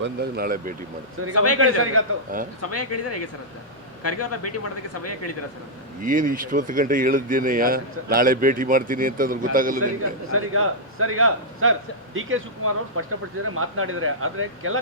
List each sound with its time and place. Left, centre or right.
0.0 s speech: right
1.5 s a man's voice: right
2.6 s speech: left
6.0 s speech: right
10.3 s a man's voice: right